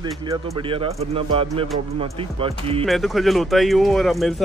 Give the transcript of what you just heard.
देख लिया तो बढ़िया रहा, वरना बाद में प्रॉब्लम आती। बाकी मैं तो खजल होता ही हूँ और अब मेरे साथ।